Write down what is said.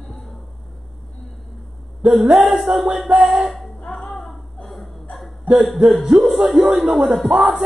The lettuce done went bad. The juicer, you don't even know where the parts